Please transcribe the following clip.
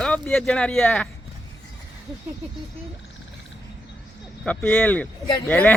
હાલો, બે જણા રહ્યા. કપિલ બેલે.